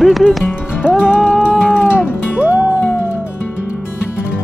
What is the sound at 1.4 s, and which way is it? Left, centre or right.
Cat, centre.